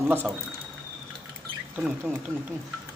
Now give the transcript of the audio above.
நல்லா சாப்பிடுங்க. துணுங்க துணுங்க துணுங்க துணுங்க.